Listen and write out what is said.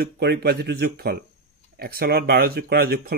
যোগ কৰি পোৱা যিটো যোগফল, এক্সৰ লগত 12 যোগ কৰা যোগফল।